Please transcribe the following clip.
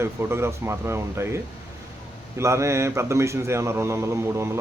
అవి ఫోటోగ్రాఫ్స్ మాత్రమే ఉంటాయి. ఇలానే పెద్ద మిషన్స్ ఏమైనా 200, 300.